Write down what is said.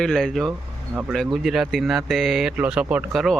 લેજો. આપણે ગુજરાતી નાતે એટલો સપોર્ટ કરો.